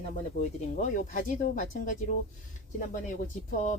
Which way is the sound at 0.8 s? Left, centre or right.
Left.